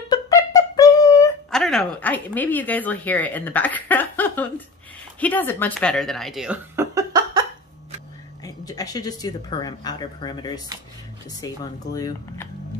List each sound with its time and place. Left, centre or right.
0.1 s a sound: centre
5.2 s speech: centre
8.5 s speech: centre